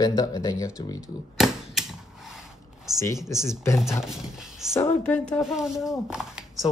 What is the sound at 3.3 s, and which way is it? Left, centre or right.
Speech, centre.